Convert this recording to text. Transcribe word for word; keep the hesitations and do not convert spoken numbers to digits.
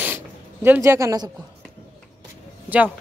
जल्दी जा करना सबको, जाओ।